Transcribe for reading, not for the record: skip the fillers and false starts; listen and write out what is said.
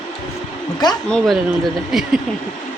হুকা। মোবাইলের মধ্যে দেয়।